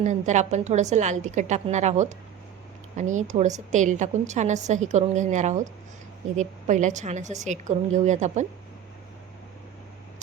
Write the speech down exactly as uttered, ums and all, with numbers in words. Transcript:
नंतर आपण थोडंसं लाल तिखट टाकणार आहोत आणि थोडंसं तेल टाकून छान असं हे करून घेणार आहोत. इथे पहिला छान असं सेट करून घेऊयात आपण.